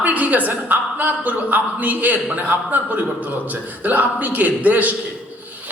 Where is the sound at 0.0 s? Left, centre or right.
Right.